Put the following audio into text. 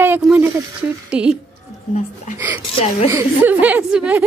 एक महीना का छुट्टी। नाश्ता 4 बजे। सुबह सुबह।